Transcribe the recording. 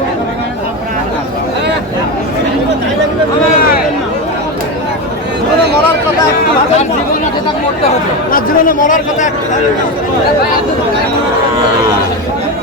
জীবনে মরার কথা একটু ভাবেন না। জীবনে মরার কথা একটু ভাবেন না।